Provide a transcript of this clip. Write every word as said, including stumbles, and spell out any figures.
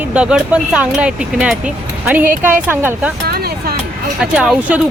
दगड पण चांगला आहे टिकण्यासाठी. आणि हे काय सांगाल का? अच्छा, औषध.